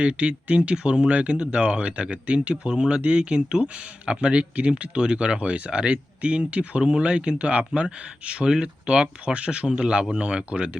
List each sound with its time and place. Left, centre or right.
0.0 s speech: right